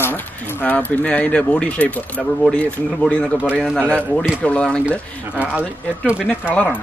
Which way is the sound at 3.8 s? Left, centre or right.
Centre.